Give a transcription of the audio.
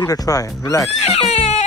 Give it a try. Relax.